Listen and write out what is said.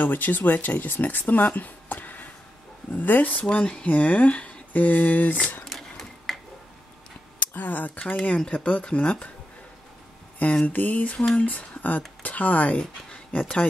Which is which, I just mixed them up. This one here is cayenne pepper coming up, and these ones are Thai. Yeah, Thai.